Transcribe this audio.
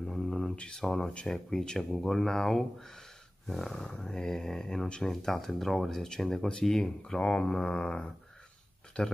Non ci sono, c'è qui c'è Google Now e non c'è nient'altro. Il drawer si accende così, Chrome, tutto il